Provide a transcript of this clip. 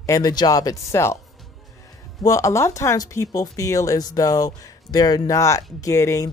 and the job itself. Well, a lot of times people feel as though they're not getting